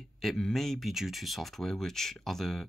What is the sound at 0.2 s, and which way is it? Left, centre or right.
Speech, centre.